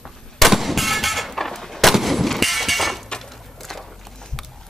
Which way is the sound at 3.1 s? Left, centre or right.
Centre.